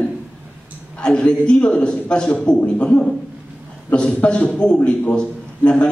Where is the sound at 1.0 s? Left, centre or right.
Centre.